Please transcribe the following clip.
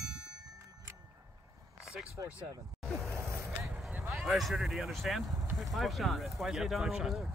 6, 4, 7. All right, shooter, do you understand? 5 shots. Why is he down over there?